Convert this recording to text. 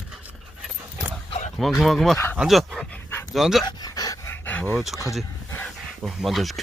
그만, 그만, 그만. 앉아. 자, 앉아. 어, 착하지. 어, 만져줄게.